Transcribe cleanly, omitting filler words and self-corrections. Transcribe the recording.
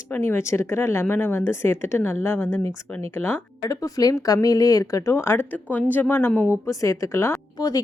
பண்ணி வச்சுருக்கிற லெமனை வந்து சேர்த்துட்டு நல்லா வந்து மிக்ஸ் பண்ணிக்கலாம். அடுப்பு ஃப்ளேம் கம்மியிலே இருக்கட்டும். அடுத்து கொஞ்சமாக நம்ம உப்பு சேர்த்துக்கலாம். இப்போதைக்கு.